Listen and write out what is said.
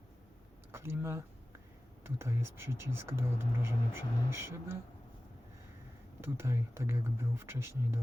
Klimę. Tutaj jest przycisk do odmrażania przedniej szyby. Tutaj, tak jak był wcześniej, do